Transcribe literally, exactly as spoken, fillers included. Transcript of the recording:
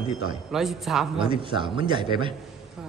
ที่ต่อย ร้อยสิบสาม ร้อยสิบสามมันใหญ่ไปไหม